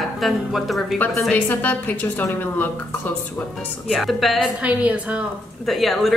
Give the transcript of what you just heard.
Than what the review was saying. But then they said that pictures don't even look close to what this looks like. The bed tiny as hell. Yeah, literally.